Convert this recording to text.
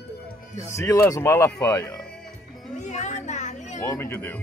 Silas Malafaia. Liana. Homem de Deus.